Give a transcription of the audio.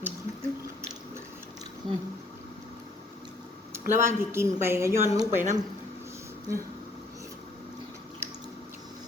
ระหว่างที่กินไปก็ย้อนลงไปน้ำ